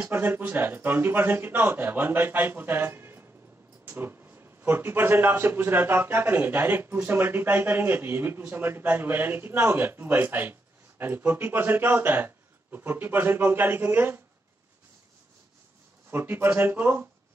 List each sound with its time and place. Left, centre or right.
0.1 s speech: right
16.1 s speech: right